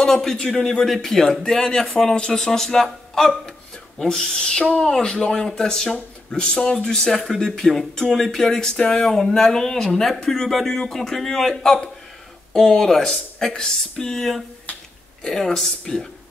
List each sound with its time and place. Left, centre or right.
0.0 s speech: centre